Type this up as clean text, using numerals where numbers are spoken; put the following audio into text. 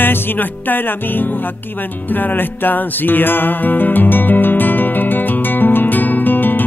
Si no está el amigo, aquí va a entrar a la estancia.